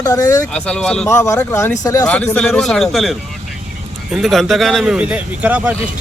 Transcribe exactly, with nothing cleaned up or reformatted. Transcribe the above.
అనేది అసలు వాళ్ళు మా వరకు రాణిస్తలే, అసలు రాణిస్తలేరు, వాళ్ళు అడుగుతలేరు. ఎందుకు అంతగానే మేము వికారాబాద్.